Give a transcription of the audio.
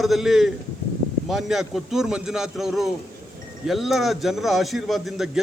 ಮಾನ್ಯ ಕೊತ್ತೂರು ಮಂಜುನಾಥ್ರವರು ಎಲ್ಲರ ಜನರ ಆಶೀರ್ವಾದದಿಂದ.